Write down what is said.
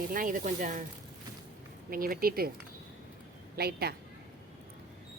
இதை கொஞ்சம் நீங்கள் வெட்டிட்டு லைட்டாக.